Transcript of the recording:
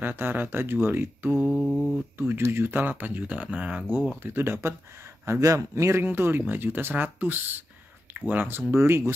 Rata-rata jual itu 7 juta, 8 juta. Nah, gue waktu itu dapat harga miring tuh 5 juta 100. Gue langsung beli, gue.